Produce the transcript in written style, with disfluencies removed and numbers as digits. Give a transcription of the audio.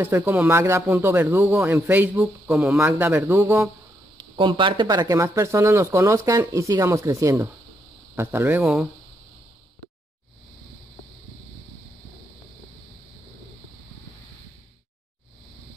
Estoy como magda.verdugo, en Facebook como Magda Verdugo. Comparte para que más personas nos conozcan y sigamos creciendo. Hasta luego.